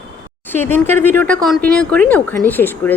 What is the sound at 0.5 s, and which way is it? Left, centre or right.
A woman's voice, centre.